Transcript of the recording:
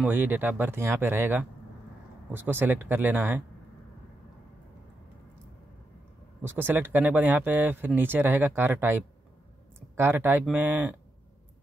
वही date of birth यहाँ पे रहेगा, उसको सेलेक्ट कर लेना है। उसको सेलेक्ट करने के बाद यहाँ पे फिर नीचे रहेगा car type. Car type में।